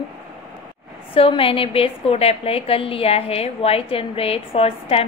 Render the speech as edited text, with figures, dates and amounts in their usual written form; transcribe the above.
सो मैंने base coat apply कर लिया है white and red for stamp.